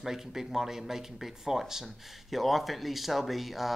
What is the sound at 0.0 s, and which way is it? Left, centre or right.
Speech, centre.